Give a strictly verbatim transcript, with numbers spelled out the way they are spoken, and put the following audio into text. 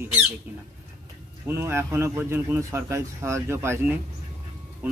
হয়েছে কিনা। কোনো এখনও পর্যন্ত কোনো সরকারি সাহায্য পাইনি।